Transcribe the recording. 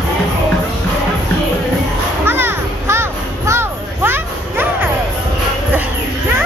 하나, 하, 하, what? Yeah.